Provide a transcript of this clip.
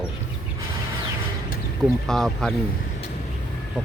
กุมภาพันธ์